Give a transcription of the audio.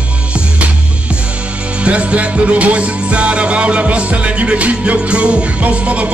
That's that little voice inside of all of us telling you to keep your cool. Most motherfuckers.